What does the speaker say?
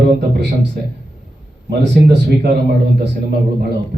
ಬರುವಂಥ ಪ್ರಶಂಸೆ, ಮನಸ್ಸಿಂದ ಸ್ವೀಕಾರ ಮಾಡುವಂಥ ಸಿನಿಮಾಗಳು ಬಹಳ.